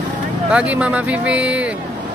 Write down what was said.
Pagi Mama Vivi.